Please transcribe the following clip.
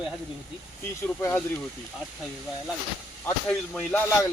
हजेरी होती. 300 रुपये हजेरी होती. 28 बाया लागल्या. 28 महिला लागल्या.